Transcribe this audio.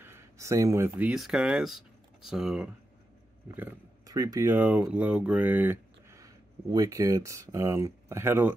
Same with these guys. So we've got 3PO, Logray, Wicket. I had a